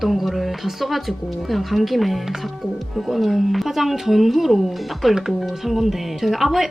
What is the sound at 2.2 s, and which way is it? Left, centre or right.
Speech, centre.